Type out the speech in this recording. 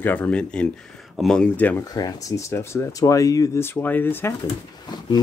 Government and among the Democrats and stuff. So that's why this happened.